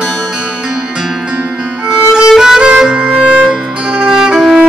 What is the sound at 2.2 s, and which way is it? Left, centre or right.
Violin, centre.